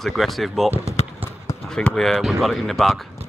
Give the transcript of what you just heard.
Aggressive, but I think we've got it in the bag.